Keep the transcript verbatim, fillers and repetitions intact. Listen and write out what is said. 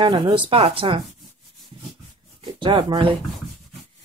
On those spots, huh? Good job, Marley.